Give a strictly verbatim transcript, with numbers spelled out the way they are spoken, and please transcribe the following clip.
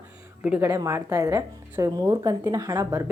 ಬಿಡುಗಡೆ ಮಾಡ್ತಾ ಇದ್ದಾರೆ. ಸೊ ಈ ಮೂರು ಕಂತಿನ ಹಣ ಬರಬೇಕು.